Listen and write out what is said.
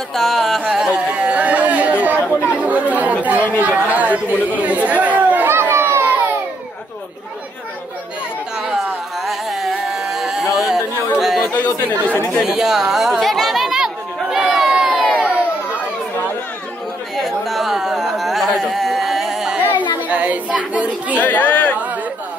है।